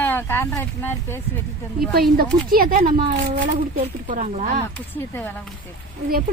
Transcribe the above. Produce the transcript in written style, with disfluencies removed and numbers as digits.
Contract மாதிரி பேசி வெட்டிட்டு வந்து. இப்போ இந்த குச்சியை தான் நம்ம விலை கொடுத்து எடுத்துட்டு போறாங்களா? ஆமா, குச்சியத்தை விலை கொடுத்து. இது எப்படி?